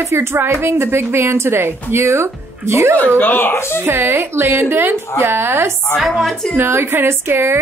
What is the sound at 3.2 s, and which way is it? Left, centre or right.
Speech, left.